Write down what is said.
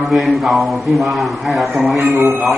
เวรเก่าที่มาให้เราต้องมาเลี้ยงดูเขา